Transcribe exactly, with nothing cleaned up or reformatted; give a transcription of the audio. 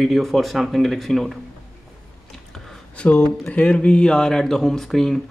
Video for Samsung Galaxy Note. So here we are at the home screen.